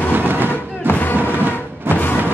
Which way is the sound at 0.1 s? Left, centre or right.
Right.